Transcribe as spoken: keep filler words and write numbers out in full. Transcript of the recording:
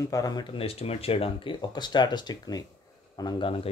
పారామీటర్ని estimate చేయడానికి ఒక స్టాటిస్టిక్ని మనం కనుక.